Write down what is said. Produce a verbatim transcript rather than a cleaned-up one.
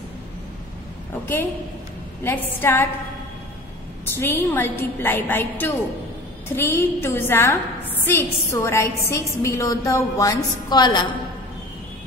Okay, let's start. three multiply by two. three twos are six. So write six below the ones column.